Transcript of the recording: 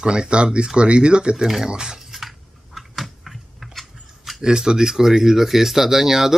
Conectar disco rígido que tenemos. Este disco rígido que está dañado.